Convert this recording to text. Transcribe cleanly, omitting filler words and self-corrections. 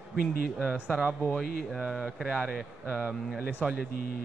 Quindi starà a voi creare le soglie di